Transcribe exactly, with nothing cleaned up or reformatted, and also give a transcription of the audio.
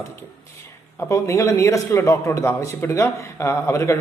സാധിക്കും. അപ്പോൾ നിങ്ങളുടെ നിയറസ്റ്റുള്ള ഡോക്ടറോട് ഇത് ആവശ്യപ്പെടുക. അവർ.